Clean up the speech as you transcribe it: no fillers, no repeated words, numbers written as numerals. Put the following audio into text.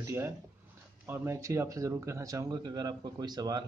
आए। और मैं एक चीज़ आपसे ज़रूर कहना चाहूँगा कि अगर आपका कोई सवाल।